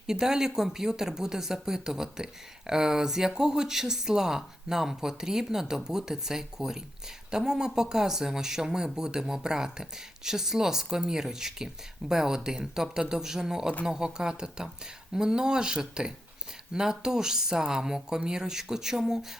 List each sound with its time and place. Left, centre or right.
0.1 s speech: centre